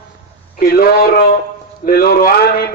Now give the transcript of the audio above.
Che le loro anime.